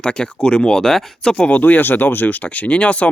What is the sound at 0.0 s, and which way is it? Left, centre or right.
Speech, centre.